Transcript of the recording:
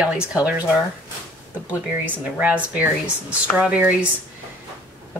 All these colors are the blueberries and the raspberries and the strawberries.